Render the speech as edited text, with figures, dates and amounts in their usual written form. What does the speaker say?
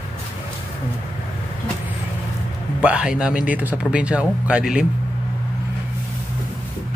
Bahay namin dito sa probinsya, oh, kadilim.